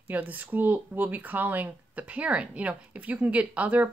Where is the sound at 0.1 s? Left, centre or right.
Right.